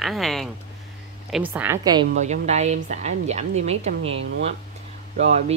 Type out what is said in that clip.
Hàng em xả kèm vào trong đây, em xả em giảm đi mấy trăm ngàn luôn á. Rồi bây